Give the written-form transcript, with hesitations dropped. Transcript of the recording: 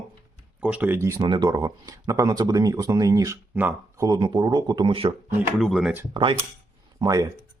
Коштує дійсно недорого. Напевно, це буде мій основний ніж на холодну пору року, тому що мій улюбленець Райх має